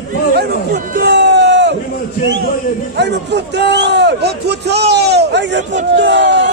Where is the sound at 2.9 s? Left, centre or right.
Right.